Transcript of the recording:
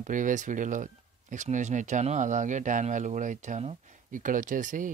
Previous వీడియోలో explanation ఇచ్చాను, అలాగే ట్యాన్ వాల్యూ కూడా ఇచ్చాను. ఇక్కడ వచ్చేసి.